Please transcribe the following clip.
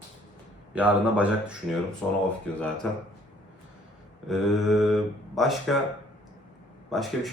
Yarın da bacak düşünüyorum. Sonra off gün zaten. Başka bir şey.